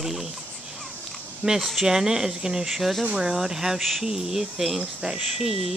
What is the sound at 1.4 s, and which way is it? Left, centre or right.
Speech, centre.